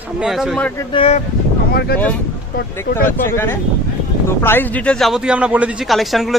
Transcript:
সামনে আছে মার্কেটে আমার কাছে দেখতে পাচ্ছ এখানে। তো প্রাইস ডিটেলস যাবতীয় আমরা বলে দিচ্ছি, কালেকশনগুলো।